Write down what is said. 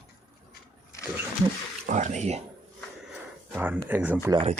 Тож, ну, гарний є. Гарний екземпляр.